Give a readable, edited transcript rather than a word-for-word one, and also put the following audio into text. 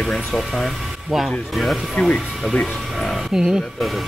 Install time. Wow. Which is, that's a few weeks at least. So that does a